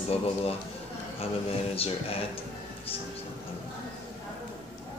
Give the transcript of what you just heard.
Blah blah blah. I'm a manager at something. I don't know.